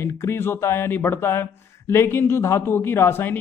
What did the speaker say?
Increase होता है यानी बढ़ता है। लेकिन जो धातुओं की रासायनिक